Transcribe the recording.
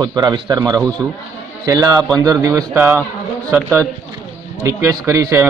ખોદપરા વિસ્તારમાં રહું છું. છેલ્લા 15 દિવસથી સતત રિક્વેસ્ટ કરી છે.